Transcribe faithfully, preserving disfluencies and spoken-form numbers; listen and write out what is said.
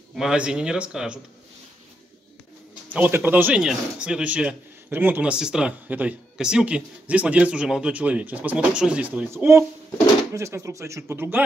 В магазине не расскажут. А вот как продолжение, следующий ремонт у нас сестра этой косилки. Здесь владелец уже молодой человек. Сейчас посмотрим, что здесь творится. О! Ну, здесь конструкция чуть подругая.